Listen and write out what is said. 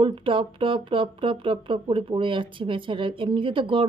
Top top top top top top করে পড়ে যাচ্ছে বেচারা। এমনিতে তো গরম।